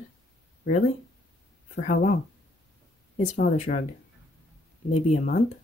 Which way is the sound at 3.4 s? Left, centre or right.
Left.